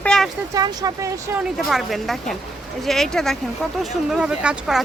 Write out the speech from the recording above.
আসতে চান শপে এসেও নিতে পারবেন। দেখেন এই যে এইটা দেখেন কত সুন্দরভাবে কাজ করা।